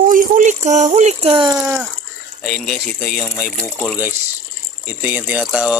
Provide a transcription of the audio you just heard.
Uy, huli ka, huli ka. Ayun guys, ito yung may bukol guys. Ito yung tinatawag.